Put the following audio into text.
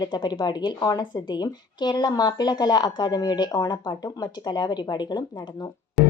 പരിപാടിയിൽ ഓണസദ്യയും കേരള മാപ്പിള കലാ അക്കാദമിയുടെ ഓണപ്പാട്ടും മറ്റു കലാപരിപാടികളും നടന്നു.